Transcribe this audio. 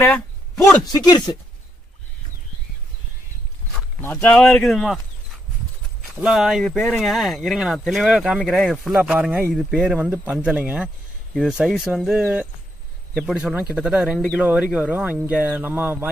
போடு சிக்கிருச்சு, மஜாவா இருக்குதுமா. எல்லாம் இது பேருங்க, இருங்க நான் தெளிவாக காமிக்கிறேன். இது ஃபுல்லாக பாருங்க. இது பேர் வந்து பஞ்சலைங்க. இது சைஸ் வந்து எப்படி சொல்றேன், கிட்டத்தட்ட 2 கிலோ வரைக்கும் வரும். இங்கே நம்ம.